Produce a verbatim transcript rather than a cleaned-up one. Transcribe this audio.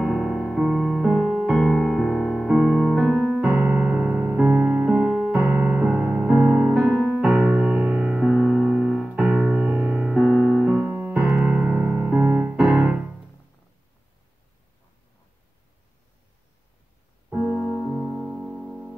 (no speech)